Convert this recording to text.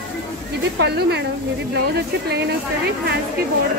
ఇది పళ్ళు మేడం. ఇది బ్లౌజ్ వచ్చి ప్లెయిన్ వస్తుంది, హ్యాండ్స్కి బోర్డర్.